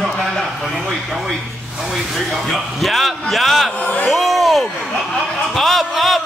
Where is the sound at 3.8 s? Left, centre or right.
Left.